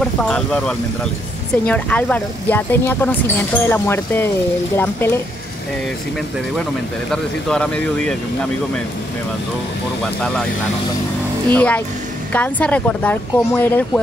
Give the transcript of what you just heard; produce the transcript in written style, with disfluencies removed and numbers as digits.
Por favor. Álvaro Almendrales. Señor Álvaro, ¿ya tenía conocimiento de la muerte del gran Pelé? Sí me enteré, bueno, me enteré tardecito, ahora mediodía, que un amigo me mandó por WhatsApp la nota. ¿Y alcanza a recordar cómo era el juego?